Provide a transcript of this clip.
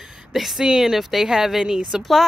They're seeing if they have any supplies.